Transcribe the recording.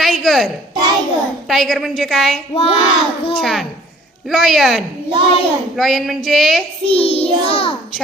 Tiger. Tiger. Tiger म्हणजे काय? वाघ. छान. Lion. Lion. Lion म्हणजे? सिंह.